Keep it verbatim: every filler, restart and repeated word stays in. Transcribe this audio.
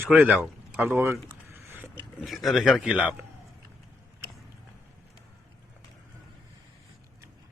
করে দাও, ফালতু রেখে আর কি লাভ।